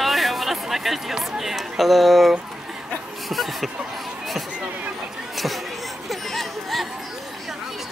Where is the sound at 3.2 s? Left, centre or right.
Centre.